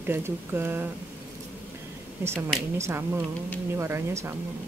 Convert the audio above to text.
Juga. Ini sama ini sama, ini warnanya sama.